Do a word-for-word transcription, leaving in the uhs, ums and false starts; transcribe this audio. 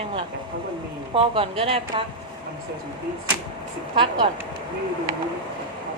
งล่ะ แต่เพราะมันมี พอก่อนก็ได้พัก Uncertainty สิ่ง พักก่อน ไม่รู้